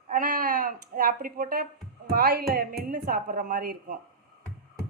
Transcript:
ஆனால் அப்படி போட்டால் வாயில் மென்று சாப்பிட்ற மாதிரி இருக்கும்.